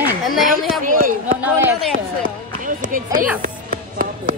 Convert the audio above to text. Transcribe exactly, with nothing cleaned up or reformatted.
And they only have one. No, now they have two. That was a good save.